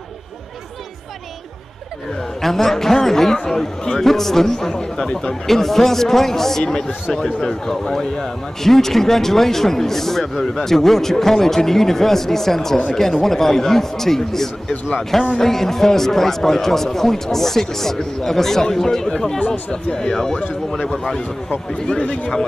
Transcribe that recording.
It's not funny. And that currently puts them in first place. He'd make the sickest go-kart. Oh yeah, man. Huge congratulations to Wiltshire College and University Centre, again one of our youth teams, currently in first place by just 0.6 of a second. Yeah, I watched this one when they went round as a proper British. How